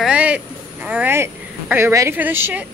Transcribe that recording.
Alright. Are you ready for this shit?